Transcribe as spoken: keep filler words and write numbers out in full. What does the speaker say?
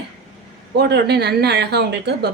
போட்ட உடனே நல்லா அழகாக உங்களுக்கு.